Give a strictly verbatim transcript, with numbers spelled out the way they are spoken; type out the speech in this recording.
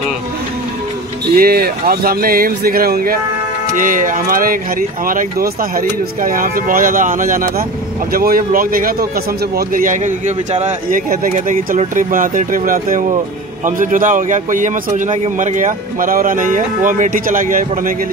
ये आप सामने एम्स दिख रहे होंगे। ये हमारे एक हरी हमारा एक दोस्त था हरी, उसका यहाँ से बहुत ज़्यादा आना जाना था। अब जब वो ये ब्लॉग देखा तो कसम से बहुत गरियाएगा, क्योंकि वो बेचारा ये कहते कहते कि चलो ट्रिप बनाते ट्रिप बनाते हैं, वो हमसे जुदा हो गया। कोई ये मत सोचना कि मर गया, मरा वरा नहीं है, वो अमेठी चला गया है पढ़ने के लिए।